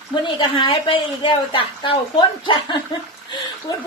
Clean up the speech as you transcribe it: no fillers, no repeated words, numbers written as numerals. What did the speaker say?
มื้อนี้ก็หายไปอีกแล้วจ้ะเก้าคนจ้ะ คุณ